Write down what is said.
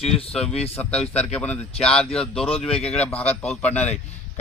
25, 26, 27 तारखेपर्यंत 4 दिवस दररोज वेगवेगळ्या भागात पाऊस पडणार आहे.